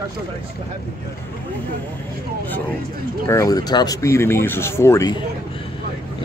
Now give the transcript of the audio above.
So apparently the top speed in these is 40.